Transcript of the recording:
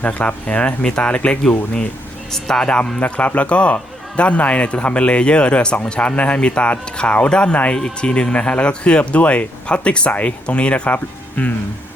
นะครับเห็นไหมมีตาเล็กๆอยู่นี่ตาดำนะครับ แล้วก็ด้านในเนี่ยจะทำเป็น layer ด้วย 2 ชั้นนะฮะมีตาขาวด้านในอีกทีหนึ่งนะฮะแล้วก็เคลือบด้วยพลาสติกใสตรงนี้นะครับ